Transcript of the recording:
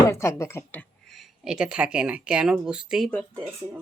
থাকবে খাটটা, এটা থাকে না কেন বুঝতেই পারতে আসি না।